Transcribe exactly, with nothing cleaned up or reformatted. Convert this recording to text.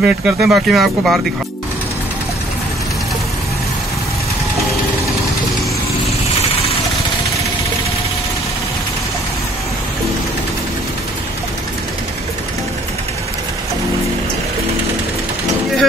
Wait करते हैं, बाकी मैं आपको बाहर दिखा। ये है।